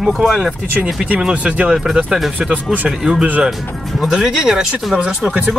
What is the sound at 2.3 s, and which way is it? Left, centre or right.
Speech, right.